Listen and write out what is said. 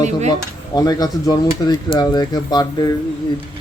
অথবা অনেক আছে জন্ম তারিখ রেখে বার্থডে।